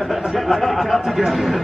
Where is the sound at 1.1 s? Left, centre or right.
Centre.